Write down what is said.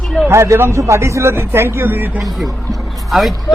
হ্যাঁ, দেবাংশু পাঠিয়েছিল দিদি, thank you দিদি, thank you. আমি।